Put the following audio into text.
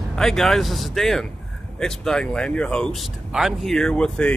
Hi guys, this is Dan, Expediting Land, your host. I'm here with a